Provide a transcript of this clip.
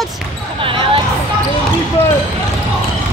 Come on, Alex. Defense.